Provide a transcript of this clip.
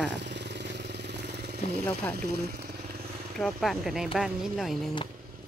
อันนี้เราพาดู รอบบ้านกับในบ้านนิดหน่อยหนึ่ง